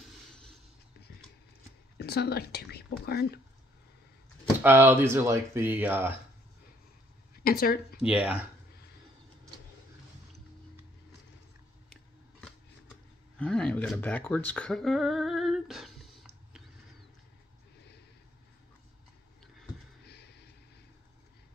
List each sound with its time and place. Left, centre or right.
0.3 s a sound: centre
2.0 s speech: left
4.6 s speech: centre
7.4 s speech: left
8.0 s speech: centre
13.4 s speech: centre
20.1 s vehicle: left